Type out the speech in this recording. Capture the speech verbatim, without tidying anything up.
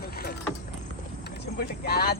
शंभर टक्के. आज.